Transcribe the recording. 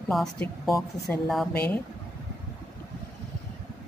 Plastic boxes எல்லாமே.